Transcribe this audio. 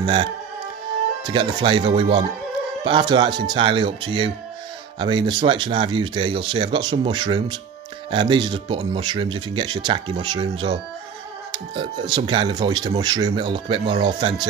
There to get the flavour we want. But after that, it's entirely up to you. I mean, the selection I've used here, you'll see I've got some mushrooms. These are just button mushrooms. If you can get shiitake mushrooms or some kind of oyster mushroom, it'll look a bit more authentic.